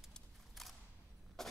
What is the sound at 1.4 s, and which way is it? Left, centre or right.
Rodents, centre.